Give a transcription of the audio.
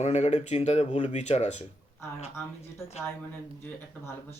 Negative চিন্তা যে ভুল বিচার আসে। আর আমি যেটা চাই, মানে যে একটা ভালোবাসা।